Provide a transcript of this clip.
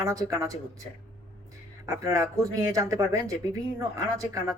আনাচে কানাচে হচ্ছে। আপনারা খোঁজ নিয়ে জানতে পারবেন যে বিভিন্ন আনাচে কানাচে।